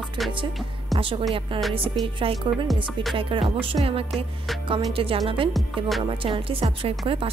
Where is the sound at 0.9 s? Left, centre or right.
Centre.